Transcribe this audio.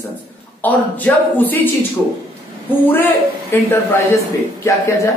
और जब उसी चीज को पूरे एंटरप्राइजेस पे क्या किया जाए?